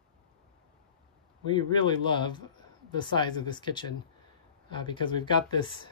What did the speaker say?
We really love the size of this kitchen because we've got this